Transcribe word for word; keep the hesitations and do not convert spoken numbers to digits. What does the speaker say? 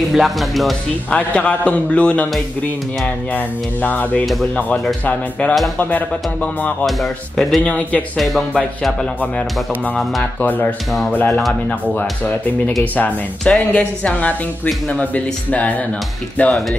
Black na glossy. At saka tong blue na may green. Yan, yan. Yan lang available na color sa amin. Pero alam ko meron pa tong ibang mga colors. Pwede nyo i-check sa ibang bike shop. Alam ko meron pa tong mga matte colors, no? Wala lang kami nakuha. So ito yung binigay sa amin. So ayun guys, isang ating quick na mabilis na ano, no? Quick na mabilis.